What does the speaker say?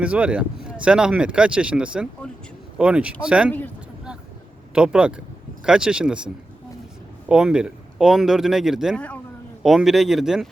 Var ya. Sen Ahmet kaç yaşındasın? 13. 13. Sen Toprak. Toprak kaç yaşındasın? 11. 14'üne girdin. 11'e girdin.